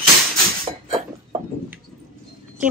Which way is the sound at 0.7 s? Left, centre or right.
Right.